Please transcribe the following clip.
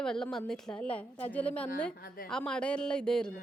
വെള്ളം വന്നിട്ടില്ല അല്ലേ രാജുലമ്മ? അന്ന് ആ മടയെല്ലാം ഇതായിരുന്നു.